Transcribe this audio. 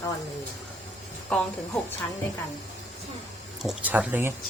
ก้อนเลย กรองถึง 6 ชั้นด้วยกัน ใช่ หกชั้นเลยไง